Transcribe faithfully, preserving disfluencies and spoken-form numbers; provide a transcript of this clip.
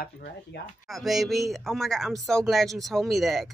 Baby, oh my God, I'm so glad you told me that.